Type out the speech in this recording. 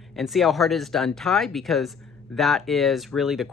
And see how hard it is to untie, because that is really the